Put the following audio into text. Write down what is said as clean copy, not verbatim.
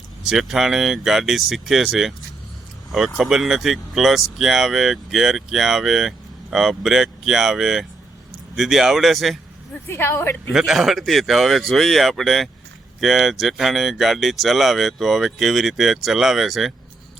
જેઠાણી ગાડી શીખે છે. હવે ખબર નથી ક્લચ ક્યાં આવે, ગેર ક્યાં આવે, બ્રેક ક્યાં આવે. દીદી, આવડે છે? નથી આવડતી. નથી આવડતી. તો હવે જોઈએ આપણે કે જેઠાણી ગાડી ચલાવે તો હવે કેવી રીતે ચલાવે છે.